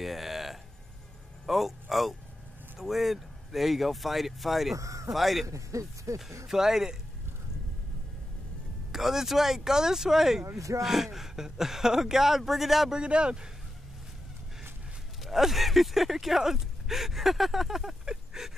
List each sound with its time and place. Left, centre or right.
0.0 s a sound: centre
1.4 s a man's voice: centre
4.7 s speech: right
5.1 s speech: centre
5.5 s speech: right
6.4 s speech: centre
8.9 s speech: centre
12.9 s speech: centre
15.2 s speech: centre
18.0 s a sound: centre